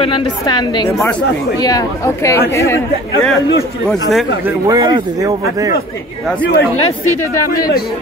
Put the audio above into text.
Understanding. There must be. Yeah, okay. Yeah, because where are they? They're over there. That's where. Let's see the damage.